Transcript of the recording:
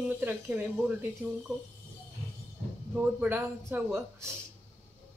हिम्मत रखे, मैं बोल रही थी उनको। बहुत बड़ा हादसा हुआ।